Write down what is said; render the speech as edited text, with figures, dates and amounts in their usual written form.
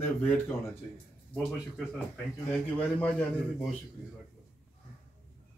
Wait का होना चाहिए। बहुत बहुत शुक्रिया sir, thank you. Thank you very much जानी जी, बहुत शुक्रिया।